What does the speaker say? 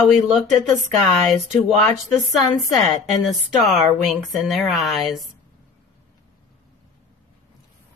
We looked at the skies to watch the sunset and the star winks in their eyes.